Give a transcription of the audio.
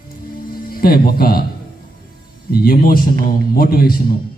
అంటే ఒక emotion, motivation.